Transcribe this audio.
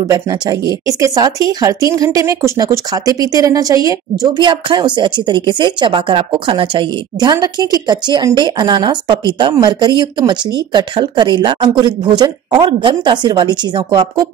बैठना चाहिए। इसके साथ ही हर 3 घंटे में कुछ न कुछ खाते पीते रहना चाहिए। जो भी आप खाएं उसे अच्छी तरीके से चबाकर आपको खाना चाहिए। ध्यान रखें कि कच्चे अंडे, अनानास, पपीता, मरकरी युक्त मछली, कटहल, करेला, अंकुरित भोजन और गर्म तासीर वाली चीजों को आपको